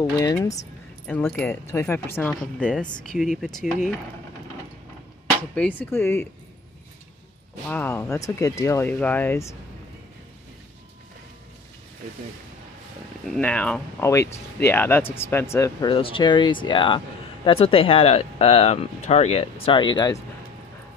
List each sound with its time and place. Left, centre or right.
0.0 s speech: centre
5.5 s speech: centre
7.6 s speech: centre
13.3 s speech: centre